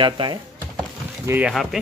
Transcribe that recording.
जाता है ये यहाँ पे।